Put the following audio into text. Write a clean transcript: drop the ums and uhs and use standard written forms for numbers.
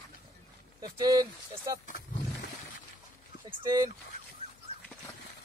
15, stop. 16.